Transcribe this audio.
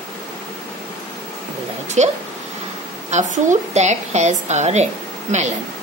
Right here. A fruit that has a red, melon.